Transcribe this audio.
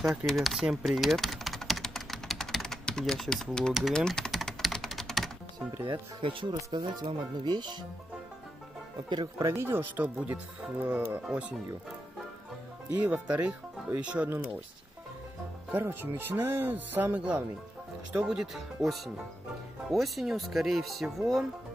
Так, ребят, всем привет. Я сейчас в логове. Всем привет. Хочу рассказать вам одну вещь. Во-первых, про видео, что будет осенью. И, во-вторых, еще одну новость. Короче, начинаю с самый главный. Что будет осенью? Осенью, скорее всего,